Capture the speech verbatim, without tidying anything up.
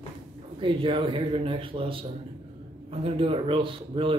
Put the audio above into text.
Okay, Joe, here's your next lesson. I'm gonna do it real, really.